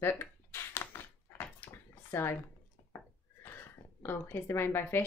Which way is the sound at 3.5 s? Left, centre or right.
Left.